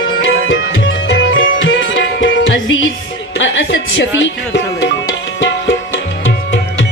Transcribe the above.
Aziz Asad Shafiq.